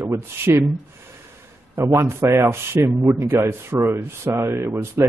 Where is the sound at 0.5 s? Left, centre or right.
Right.